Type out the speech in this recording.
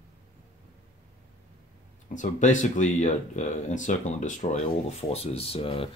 And so basically, encircle and destroy all the forces.